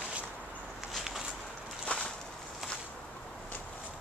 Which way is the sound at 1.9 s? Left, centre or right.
Centre.